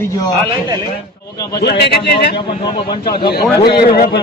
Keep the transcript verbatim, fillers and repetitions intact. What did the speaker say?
હા, લઈ લે, લઈ લે. ઓગણપચાસ, એકાવન, બાવન, ત્રેપન, ચોપન, પંચાવન, છપ્પન.